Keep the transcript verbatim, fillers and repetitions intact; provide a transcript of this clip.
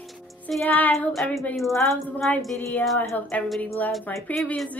So yeah, I hope everybody loved my video. I hope everybody loved my previous